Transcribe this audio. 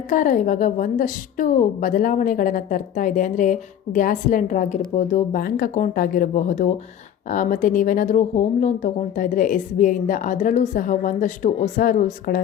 ಸರ್ಕಾರ ಇವಾಗ ಒಂದಷ್ಟು ಬದಲಾವಣೆಗಳನ್ನು ತರ್ತಾ ಇದೆ. ಅಂದರೆ ಗ್ಯಾಸ್ ಸಿಲಿಂಡ್ರ್ ಆಗಿರ್ಬೋದು, ಬ್ಯಾಂಕ್ ಅಕೌಂಟ್ ಆಗಿರಬಹುದು, ಮತ್ತು ನೀವೇನಾದರೂ ಹೋಮ್ ಲೋನ್ ತೊಗೊಳ್ತಾ ಇದ್ದರೆ SBIಯಿಂದ ಅದರಲ್ಲೂ ಸಹ ಒಂದಷ್ಟು ಹೊಸ ರೂಲ್ಸ್ಗಳನ್ನು.